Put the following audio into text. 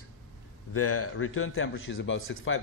The return temperature is about 65.